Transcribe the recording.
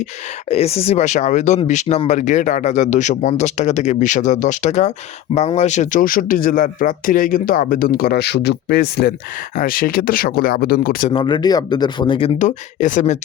SSC পাশে আবেদন, 20 নম্বর grade, 8,250 টাকা থেকে 20,010 টাকা। বাংলাদেশের 64 জেলার প্রার্থীরাই কিন্তু আবেদন করার সুযোগ পেয়েছিলেন। আর সেই ক্ষেত্রে সকলে আবেদন করছেন অলরেডি। আপনাদের ফোনে কিন্তু SMS।